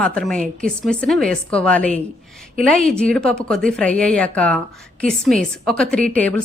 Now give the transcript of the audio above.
మాత్రమే కిస్మిస్ని వేసుకోవాలి. ఇలా ఈ జీడిపప్పు కొద్ది ఫ్రై అయ్యాక కిస్మిస్ ఒక 3 టేబుల్